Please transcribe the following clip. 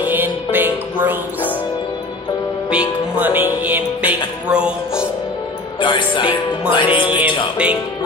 And bank rolls. Big money and bank rolls. Dark side, Big money and bank.